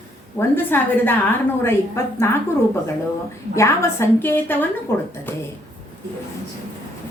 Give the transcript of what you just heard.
1624 ರೂಪಗಳು ಯಾವ ಸಂಕೇತವನ್ನು ಕೊಡುತ್ತದೆ?